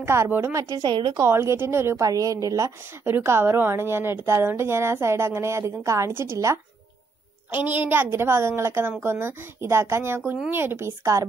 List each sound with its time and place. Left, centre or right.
0.0 s a woman's voice: right
0.8 s a woman's voice: right
1.2 s a woman's voice: right
2.0 s a woman's voice: right
3.1 s a woman's voice: right
7.5 s a woman's voice: right